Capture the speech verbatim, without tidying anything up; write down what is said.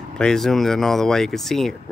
But I zoomed in all the way. You can see.